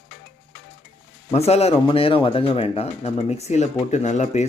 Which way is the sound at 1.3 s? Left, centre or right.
Left.